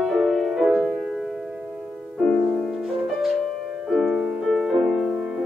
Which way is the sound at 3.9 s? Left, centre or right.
Centre.